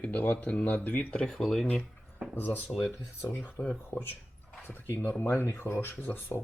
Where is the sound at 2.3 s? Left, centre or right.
Left.